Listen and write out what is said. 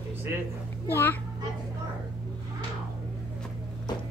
You see it? Yeah.